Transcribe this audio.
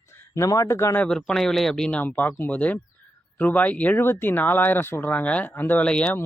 இந்த மாட்டுக்கான விற்பனை விலை அப்படின்னு நாம் பார்க்கும்போது ரூபாய் 74,000 சொல்கிறாங்க. அந்த விலையை.